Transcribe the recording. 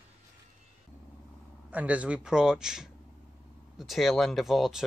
And as we approach the tail end of autumn,